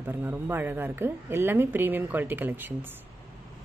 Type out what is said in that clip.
பாருங்கள், ரொம்ப அழகாக இருக்குது. எல்லாமே premium quality collections.